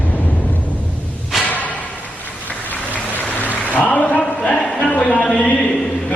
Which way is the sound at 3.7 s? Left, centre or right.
Left.